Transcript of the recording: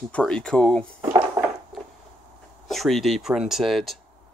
Some pretty cool 3D printed